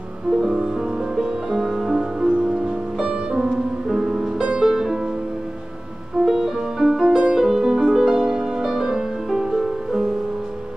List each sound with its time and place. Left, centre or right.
1.1 s music: centre
3.4 s music: centre
4.4 s music: right
4.6 s music: centre
6.2 s music: centre
7.0 s music: right